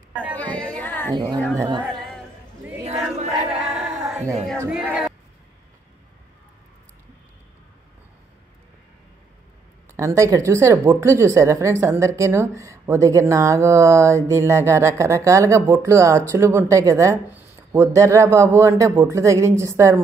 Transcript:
అందరం ఇలా వచ్చాం. అంతా ఇక్కడ చూసారా బొట్లు చూసారా ఫ్రెండ్స్, అందరికీను ఓ దగ్గర నాగో ఇలాగా రకరకాలుగా బొట్లు అచ్చులు ఉంటాయి కదా. వద్దర్రా బాబు అంటే బొట్లు తగిలించిస్తారు.